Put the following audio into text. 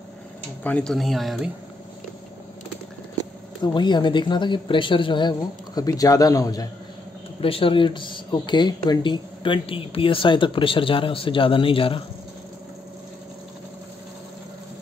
पानी तो नहीं आया अभी। तो वही हमें देखना था कि प्रेशर जो है वो कभी ज़्यादा ना हो जाए। तो pressure it's okay, 20 PSI तक प्रेशर जा रहा है, उससे ज़्यादा नहीं जा रहा।